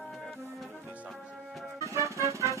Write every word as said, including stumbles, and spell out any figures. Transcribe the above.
(no speech)